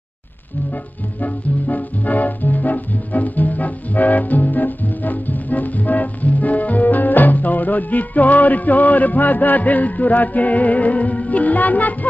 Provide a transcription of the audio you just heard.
दौड़ो जी चोर चोर भागा दिल चुरा के। चिल्लाना।